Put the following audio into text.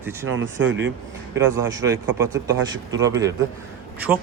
için onu söyleyeyim. Biraz daha şurayı kapatıp daha şık durabilirdi. Çok.